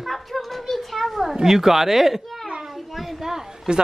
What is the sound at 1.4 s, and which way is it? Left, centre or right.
Speech, centre.